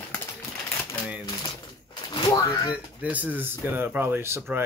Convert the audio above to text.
I mean, this is gonna probably surprise.